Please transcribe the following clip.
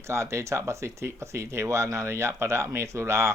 Tejapasiddhi pasīdevā nārāyaparamesurā.